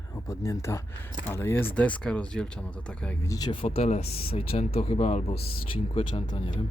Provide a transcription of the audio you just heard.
Opadnięta, ale jest deska rozdzielcza, no to taka jak widzicie, fotele z Seicento chyba, albo z Cinquecento, nie wiem.